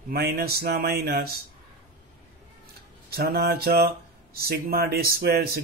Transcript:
માઇનસના minus, છના છ, sigma D square.